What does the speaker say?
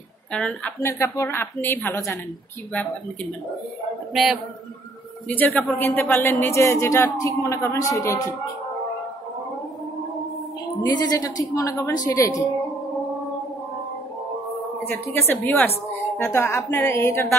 কারণ আপনার কাপড় আপনিই ভালো জানেন কীভাবে আপনি কিনবেন। আপনি নিজের কাপড় কিনতে পারলে নিজে যেটা ঠিক মনে করবেন সেটাই ঠিক, নিজে যেটা ঠিক মনে করবেন সেটাই ঠিক। আচ্ছা ঠিক আছে ভিউয়ার্স, তো আপনারা এইটার দাম।